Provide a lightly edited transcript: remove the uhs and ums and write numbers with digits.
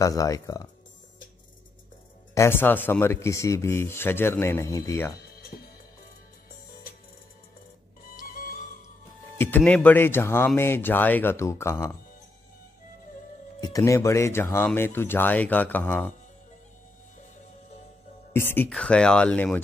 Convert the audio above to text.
का जायका, ऐसा समर किसी भी शजर ने नहीं दिया। इतने बड़े जहां में जाएगा तू कहाँ, इतने बड़े जहां में तू जाएगा कहाँ, इस एक ख्याल ने मुझे।